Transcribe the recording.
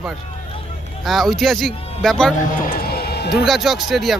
ঐতিহাসিক ব্যাপার দুর্গাচক স্টেডিয়াম।